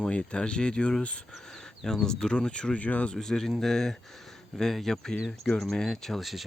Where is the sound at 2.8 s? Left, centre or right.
Left.